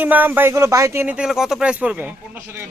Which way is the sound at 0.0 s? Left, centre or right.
Right.